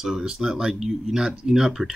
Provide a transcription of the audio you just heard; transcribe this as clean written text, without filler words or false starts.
So it's not like you're not protected.